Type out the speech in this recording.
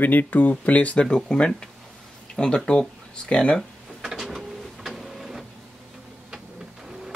We need to place the document on the top scanner.